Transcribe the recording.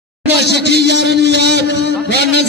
شيدي يارهين آهي.